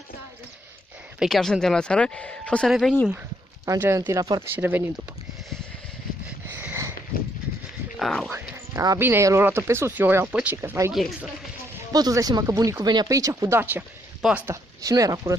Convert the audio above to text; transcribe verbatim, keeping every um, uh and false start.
Păi chiar suntem la țară și o să revenim. Am întâi la poartă și revenim după. Au. A, bine, el o luat-o pe sus, eu o iau pe cică, mai gangster. Bă, tu îți dai seama că bunicul venea pe aici cu Dacia, pe asta, și nu era curăț.